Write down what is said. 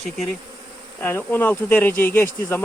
Şekeri. Yani 16 dereceyi geçtiği zaman.